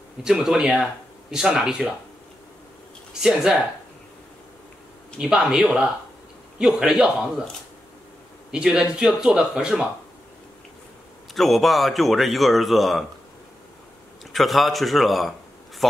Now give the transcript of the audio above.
你这么多年，你上哪里去了？现在你爸没有了，又回来要房子，你觉得你这做的合适吗？这我爸就我这一个儿子，这他去世了，房。